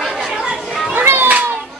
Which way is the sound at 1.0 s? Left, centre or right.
Right.